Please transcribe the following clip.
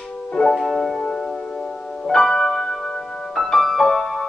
(no speech)